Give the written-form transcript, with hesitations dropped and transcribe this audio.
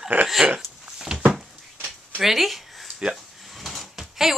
Ready? Yeah. Hey,